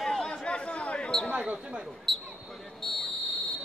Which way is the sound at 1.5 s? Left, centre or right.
Right.